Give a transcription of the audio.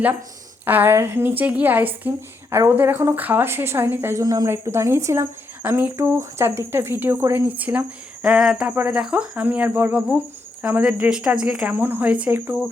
আর নিচে গিয়ে আইসক্রিম, আর ওদের এখনও খাওয়া শেষ হয়নি, তাই জন্য আমরা একটু দাঁড়িয়েছিলাম। আমি একটু চারদিকটা ভিডিও করে নিচ্ছিলাম। তারপরে দেখো আমি আর বরবাবু আমাদের ড্রেসটা আজকে কেমন হয়েছে একটু।